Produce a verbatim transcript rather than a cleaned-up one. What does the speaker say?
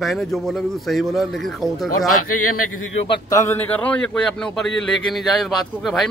भाई ने जो बोला बिल्कुल सही बोला, लेकिन कबूतर और बाकी ये मैं किसी के ऊपर तंज नहीं कर रहा हूँ, ये कोई अपने ऊपर ये लेके नहीं जाए इस बात को कि भाई।